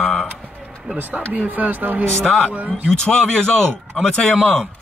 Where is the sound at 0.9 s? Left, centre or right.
Right.